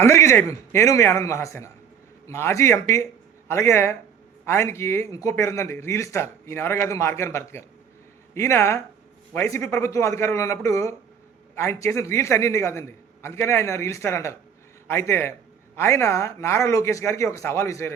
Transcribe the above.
అందరికీ జై భీమ్. నేను మీ ఆనంద్ మహాసేన, మాజీ ఎంపీ. అలాగే ఆయనకి ఇంకో పేరు ఉందండి, రీల్ స్టార్. ఈయన ఎవరు కాదు, మార్గాని భరత్ గారు. ఈయన వైసీపీ ప్రభుత్వం అధికారంలో ఉన్నప్పుడు ఆయన చేసిన రీల్స్ అన్నీ కాదండి, అందుకనే ఆయన రీల్ స్టార్ అంటారు. అయితే ఆయన నారా లోకేష్ గారికి ఒక సవాల్ విసిరారు.